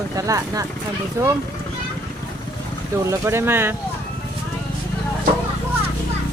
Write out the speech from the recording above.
ตลาดนัดท่านผู้ชม โดนแล้วบ่ได้มา